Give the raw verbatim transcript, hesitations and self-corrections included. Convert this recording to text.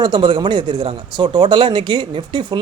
இரநூத்தம்பது company ஏற்றிருக்காங்க. So டோட்டலாக இன்றைக்கி நிஃப்டி ஃபுல்.